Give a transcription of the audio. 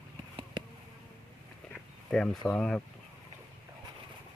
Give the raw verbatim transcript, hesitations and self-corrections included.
แต้มสองครับ